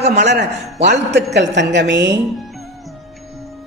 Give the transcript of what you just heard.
மலர வாழ்த்துக்கள் தங்கமே.